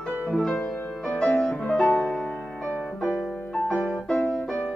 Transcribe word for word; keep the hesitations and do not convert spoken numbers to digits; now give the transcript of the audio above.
(no speech)